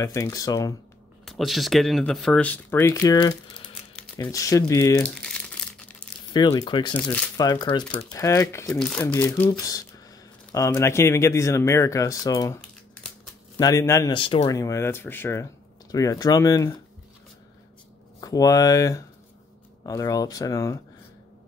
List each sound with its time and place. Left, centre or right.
0.0 s speech: centre
1.2 s speech: centre
6.3 s speech: centre
7.0 s speech: centre
13.6 s speech: centre
18.2 s speech: centre